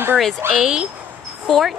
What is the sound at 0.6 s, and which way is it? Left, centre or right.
Speech, centre.